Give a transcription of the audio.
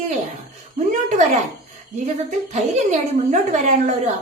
മുന്നോട്ട് വരാൻ, ജീവിതത്തിൽ ധൈര്യം നേടി മുന്നോട്ട് വരാനുള്ള ഒരു